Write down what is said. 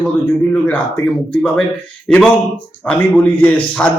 মতো জটিল রোগের হাত থেকে মুক্তি পাবেন। এবং আমি বলি যে 7